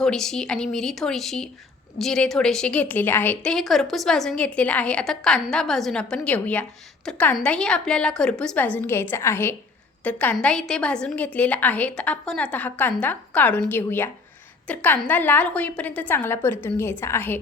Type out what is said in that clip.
थोडीशी आणि मिरी थोडीशी, जिरे थोडेसे घेतलेले आहे. ते हे खरपूस भाजून घेतलेलं आहे. आता कांदा भाजून आपण घेऊया. तर कांदाही आपल्याला खरपूस भाजून घ्यायचा आहे. तर कांदा इथे भाजून घेतलेला आहे. तर आपण आता हा कांदा काढून घेऊया. तर कांदा लाल होईपर्यंत चांगला परतून घ्यायचा आहे.